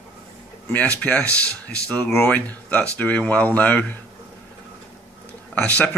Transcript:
My SPS is still growing, that's doing well now. I